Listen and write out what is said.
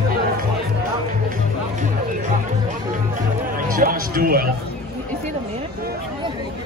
Josh Doyle. Is he the manager?